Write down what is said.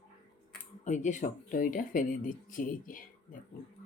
ওই যে শক্ত ওইটা ফেলে দিচ্ছি, এই যে দেখুন।